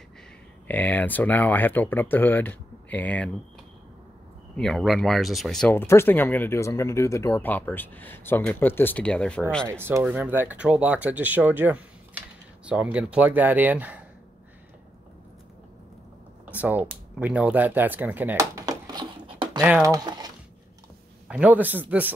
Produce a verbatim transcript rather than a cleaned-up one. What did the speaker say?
And so now I have to open up the hood and, you know, run wires this way. So the first thing I'm gonna do is I'm gonna do the door poppers. So I'm gonna put this together first. All right, so remember that control box I just showed you? So I'm gonna plug that in. So we know that that's gonna connect. Now, I know this is this.